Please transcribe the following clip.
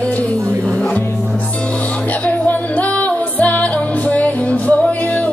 Everyone knows that I'm praying for you.